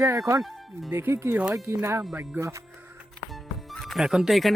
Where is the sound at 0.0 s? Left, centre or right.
Right.